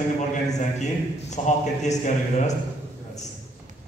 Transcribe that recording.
Borganingizdan keyin soatga teskari yurasiz.